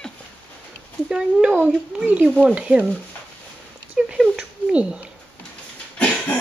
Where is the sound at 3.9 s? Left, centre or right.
Centre.